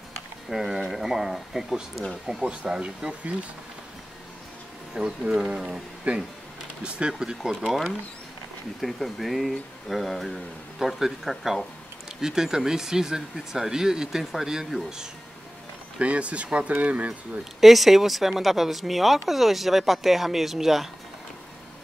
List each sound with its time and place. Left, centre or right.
0.5 s speech: centre
2.2 s speech: centre
4.9 s speech: centre
8.8 s speech: centre
16.0 s speech: right
17.6 s speech: centre